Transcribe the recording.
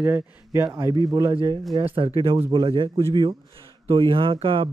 जाए या आईबी बोला जाए या सर्किट हाउस बोला जाए, कुछ भी हो, तो यहाँ का।